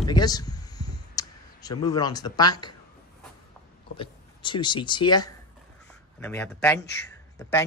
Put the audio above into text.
Figures. So moving on to the back, got the two seats here, and then we have the bench. The bench.